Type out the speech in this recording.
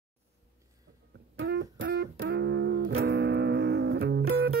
(no speech)